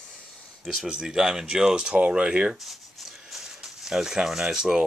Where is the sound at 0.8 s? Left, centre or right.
Centre.